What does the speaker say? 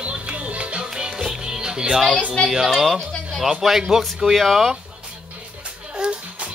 Kuya, oh, kuya, oh. Wapo ay buhok si kuya, oh.